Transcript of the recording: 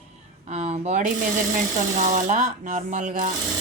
Body మెజర్మెంట్తో కావాలా, నార్మల్గా.